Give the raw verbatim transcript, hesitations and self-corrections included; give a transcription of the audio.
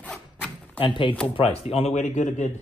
and paid full price. The only way to get a good